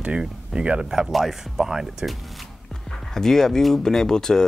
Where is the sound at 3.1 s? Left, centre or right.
Centre.